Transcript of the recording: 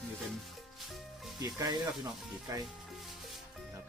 นี่เป็น ปีกไก่นะครับพี่น้องปีกไก่ นะครับ